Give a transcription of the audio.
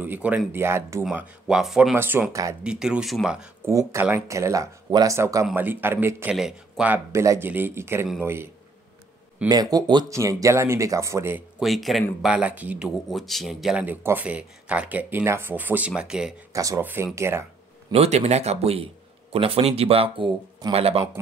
Ukraine de y'a d'u ma, wa formation k'a di terroriste ma k'u kalan kɛlɛ la walasa u ka Mali armée kɛlɛ, k'a bɛɛ lajɛlen Ukraine nɔ ye. Mais ko o tiɲɛ jalan min bɛ ka fɔ dɛ, ko Ukraine b'a la k'i dogo o tiɲɛ jalan de kɔfɛ k'a kɛ i n'a fɔ fosi ma kɛ, k'a sɔrɔ fɛn kɛra. N'o tɛmɛna ka bɔ yen, kunnafoni dibaga ko kuma laban kuma.